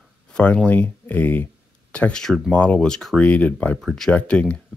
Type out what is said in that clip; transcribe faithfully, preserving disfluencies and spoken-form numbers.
Finally, a textured model was created by projecting